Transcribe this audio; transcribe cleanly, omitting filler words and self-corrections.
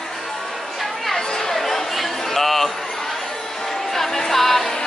He's on the top.